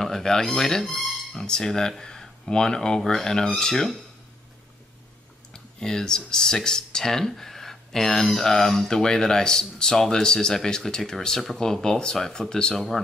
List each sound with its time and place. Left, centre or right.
0.0 s speech: centre
0.9 s a sound: centre
1.4 s speech: centre
5.5 s speech: centre